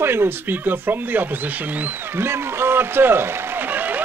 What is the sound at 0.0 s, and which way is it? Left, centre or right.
Speech, right.